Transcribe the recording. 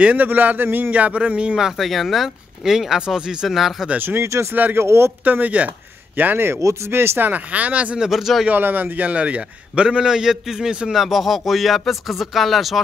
Endi bularni ming gapirib, ming maqtagandan eng asosiysi narxida. Shuning uchun sizlarga оптом iga, ya'ni 35 tani hammasini bir joyga olaman deganlarga 1 million 700 ming so'mdan baho qo'yyapmiz. Qiziqqanlar.